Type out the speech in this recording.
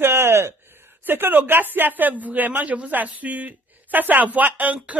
Cœur. Ce que le gars s'y a fait vraiment, je vous assure, ça c'est avoir un cœur.